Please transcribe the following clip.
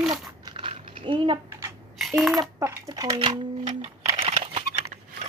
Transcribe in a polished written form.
Up, up the point.